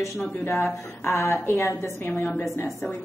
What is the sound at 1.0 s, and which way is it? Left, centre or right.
A woman's voice, left.